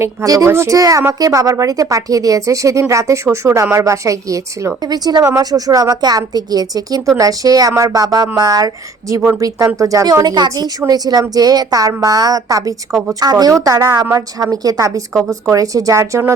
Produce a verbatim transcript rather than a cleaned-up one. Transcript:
যেদিন হচ্ছে আমাকে বাবার বাড়িতে পাঠিয়ে দিয়েছে, সেদিন রাতে শ্বশুর আমার বাসায় গিয়েছিল। ভেবেছিলাম আমার শ্বশুর আমাকে আনতে গিয়েছে, কিন্তু না, সে আমার বাবা মার জীবন বৃত্তান্ত জানতে অনেক আগেই শুনেছিলাম যে তার মা তাবিজ কবজ, আগেও তারা আমার স্বামীকে তাবিজ কবজ করেছে, যার জন্য।